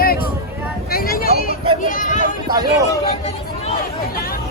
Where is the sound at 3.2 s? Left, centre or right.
Left.